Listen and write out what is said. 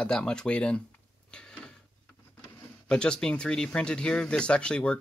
Add that much weight in. But just being 3D printed here, this actually worked.